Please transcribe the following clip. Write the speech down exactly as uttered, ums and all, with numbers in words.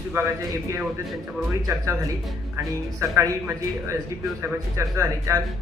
विभागाचे A P I होते, त्यांच्याबरोबरही चर्चा झाली आणि सकाळी माझी S D P O साहेबांची चर्चा झाली. त्या.